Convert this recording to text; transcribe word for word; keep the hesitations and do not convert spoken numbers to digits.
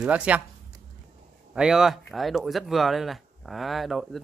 Bác xem. Đấy anh ơi, đấy, đội rất vừa đây này. Đấy, đội rất.